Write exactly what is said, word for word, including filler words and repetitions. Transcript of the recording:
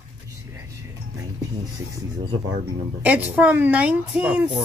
You see that shit? nineteen sixties. Those are Barbie number four. It's from nineteen.